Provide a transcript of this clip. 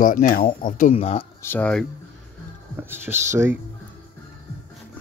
Like now I've done that, so let's just see.